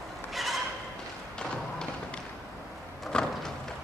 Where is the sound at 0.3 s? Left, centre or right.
Centre.